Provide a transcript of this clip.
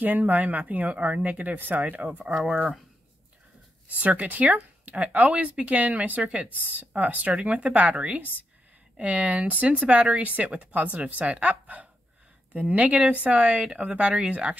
Begin by mapping out our negative side of our circuit here. I always begin my circuits starting with the batteries, and since the batteries sit with the positive side up, the negative side of the battery is